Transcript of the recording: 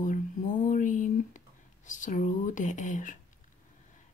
Murmuring through the air.